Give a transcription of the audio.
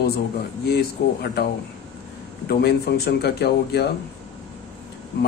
होगा। ये इसको हटाओ, डोमेन फंक्शन का क्या हो गया?